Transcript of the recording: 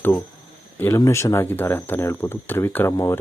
Elimination ಆಗಿದ್ದಾರೆ ಅಂತಲೇ ಹೇಳ್ಬೋದು. ತ್ರಿವಿಕ್ರಮ್.